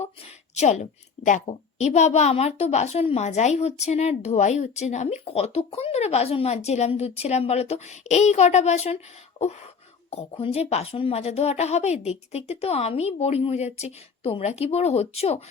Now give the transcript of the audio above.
চলো দেখো, এ বাবা, আমার তো বাসন মাজাই হচ্ছে না আর ধোয়াই হচ্ছে না। আমি কতক্ষণ ধরে বাসন মাজছিলাম ধুচ্ছিলাম বলো তো, এই কটা বাসন। উফ, কখন যে বাসন মাজা ধোয়াটা হবে, দেখতে দেখতে তো আমি বোরিং হয়ে যাচ্ছি। তোমরা কি বোর হচ্ছ?